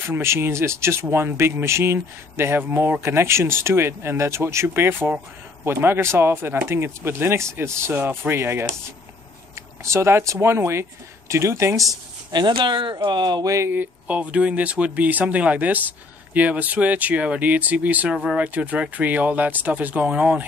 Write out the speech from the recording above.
Machines. It's just one big machine. They have more connections to it, and that's what you pay for with Microsoft, and I think it's with Linux it's free, I guess. So that's one way to do things. Another way of doing this would be something like this. You have a switch, you have a DHCP server, Active Directory, all that stuff is going on.